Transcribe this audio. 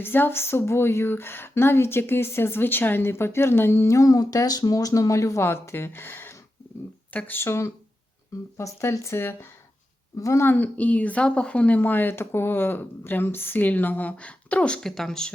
Взяв з собою навіть якийсь звичайний папір, на ньому теж можна малювати. Так що пастель це вона і запаху не має такого прям сильного, трошки там.